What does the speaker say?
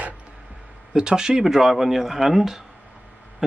The Toshiba drive, on the other hand,